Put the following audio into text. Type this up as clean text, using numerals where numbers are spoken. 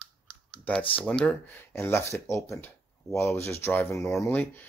that cylinder and left it opened while I was just driving normally.